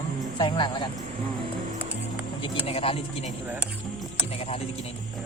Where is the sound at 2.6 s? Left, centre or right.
Left.